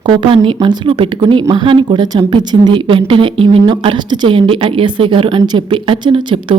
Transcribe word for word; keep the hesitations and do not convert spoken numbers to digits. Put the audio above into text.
కోపాన్ని మనసులో పెట్టుకుని మహాని కూడా చంపించింది. వెంటనే ఈమెను అరెస్ట్ చేయండి ఎస్ఐ గారు అని చెప్పి అర్చన చెప్తూ.